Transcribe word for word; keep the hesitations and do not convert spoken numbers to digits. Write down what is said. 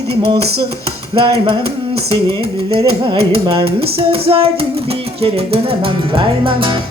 Olsun. Vermem seni ellere vermem. Söz verdim bir kere dönemem, vermem.